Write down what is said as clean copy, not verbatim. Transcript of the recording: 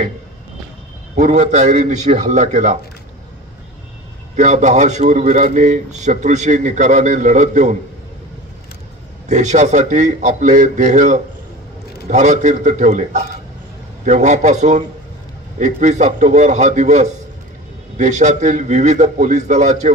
पूर्वतयारीनिशी हल्ला केला. त्या 10 शूरवीरांनी शत्रूशी निकाराने लढत देऊन देशासाठी आपले देह धारातीर्थ ठेवले. तेव्हापासून 21 ऑक्टोबर हा दिवस देशातील विविध पोलीस दलाचे.